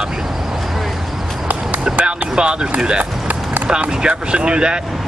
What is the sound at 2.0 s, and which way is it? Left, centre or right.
Speech, right.